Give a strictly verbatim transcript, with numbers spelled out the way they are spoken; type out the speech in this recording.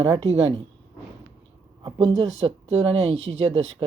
मराठी गाणी आपण जर सत्तर आणि ऐंशीच्या दशकात.